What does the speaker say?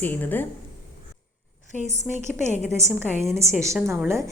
ചെയ്യുന്നത്. Face makeup ഏകദേശം കഴിഞ്ഞതിന് ശേഷം നമ്മൾ